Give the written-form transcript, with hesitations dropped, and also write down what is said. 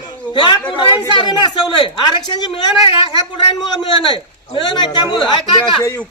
ह्या पुढाऱ्यांनी सारं नासवलंय. आरक्षण जे मिळत नाही का, ह्या पुढाऱ्यांमुळे मिळत नाही, मिळत नाही. त्यामुळे ऐका, ऐका.